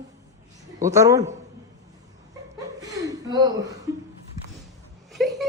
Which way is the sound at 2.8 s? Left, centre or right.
Centre.